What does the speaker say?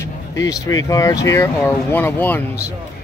These three cards here are one of ones.